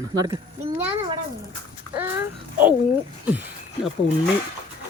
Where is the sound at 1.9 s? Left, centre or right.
Centre.